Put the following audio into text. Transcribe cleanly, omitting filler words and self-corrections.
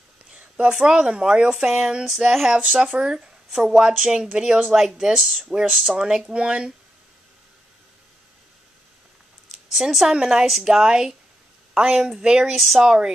But for all the Mario fans that have suffered for watching videos like this where Sonic won, since I'm a nice guy, I am very sorry.